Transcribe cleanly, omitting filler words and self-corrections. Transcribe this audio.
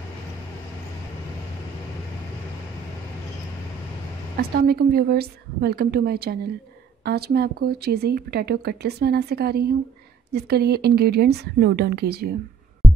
अस्सलाम वालेकुम viewers, welcome to my channel. आज मैं आपको चीज़ी पोटैटो कटलेट्स बनाना सिखा रही हूँ, जिसके लिए ingredients note down कीजिए।